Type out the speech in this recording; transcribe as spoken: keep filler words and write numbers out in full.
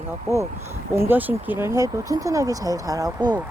갖고 옮겨 심기를 해도 튼튼하게 잘 자라고.